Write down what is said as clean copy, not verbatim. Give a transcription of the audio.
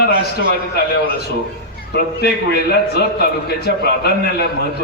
राष्ट्रवादीत आल्यावर असो, प्रत्येक वेळेला जत तालुक्याच्या प्राधान्याला महत्व.